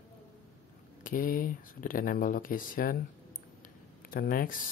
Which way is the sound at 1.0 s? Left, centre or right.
Left.